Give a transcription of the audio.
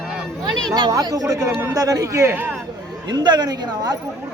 நான் வாக்கு கொடுக்கல முந்த கணிக்கு, இந்த கணிக்கு நான் வாக்கு.